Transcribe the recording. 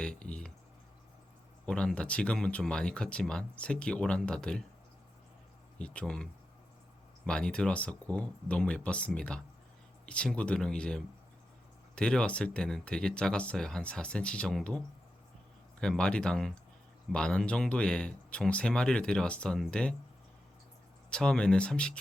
이 오란다, 지금은 좀 많이 컸지만 새끼 오란다들 좀 많이 들어왔었고 너무 예뻤습니다. 이 친구들은 이제 데려왔을 때는 되게 작았어요. 한 4cm 정도? 그냥 마리당 10,000원 정도에 총 3마리를 데려왔었는데 처음에는 30kg.